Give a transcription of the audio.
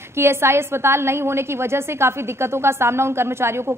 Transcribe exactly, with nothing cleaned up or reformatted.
कि E S I अस्पताल नहीं होने की वजह से काफी दिक्कतों का सामना उन कर्मचारियों को।